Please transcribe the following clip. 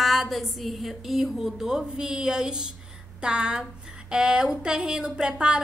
E rodovias, tá? O terreno preparando.